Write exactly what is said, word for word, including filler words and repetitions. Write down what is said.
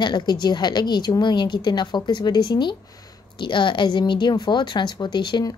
Naklah kerja hard lagi. Cuma yang kita nak fokus pada sini, uh, as a medium for transportation.